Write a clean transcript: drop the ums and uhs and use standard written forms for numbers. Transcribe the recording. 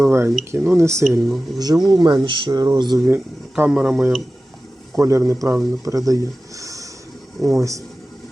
Розовенькі, ну не сильно. Вживу менш розові, камера моя колір неправильно передає. Ось.